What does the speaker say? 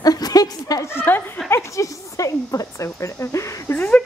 Thanks, Nashla. And she's saying butts over there. This is a